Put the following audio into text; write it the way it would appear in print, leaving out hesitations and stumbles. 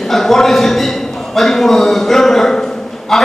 அந்த கோட்டையை சுற்றி 13 கிலோமீட்டர்.